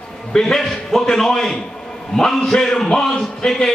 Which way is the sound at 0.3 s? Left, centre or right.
Centre.